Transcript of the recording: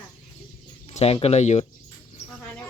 แสงก็เลยหยุด